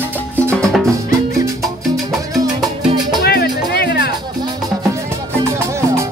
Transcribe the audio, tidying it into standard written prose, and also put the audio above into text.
Muévete, negra.